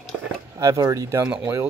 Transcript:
I've already done the oil